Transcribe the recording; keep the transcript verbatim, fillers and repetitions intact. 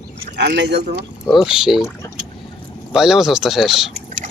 আর নাই জাল তোমার। ও সেই বাইলা মাছ অবস্থা শেষ।